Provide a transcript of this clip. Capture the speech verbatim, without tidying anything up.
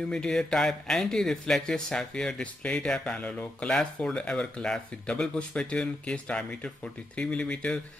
New material type anti-reflective sapphire, display type analog, clasp fold ever clasp with double push button, case diameter forty-three millimeter.